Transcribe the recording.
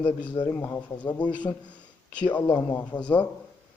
De bizleri muhafaza buyursun ki Allah muhafaza.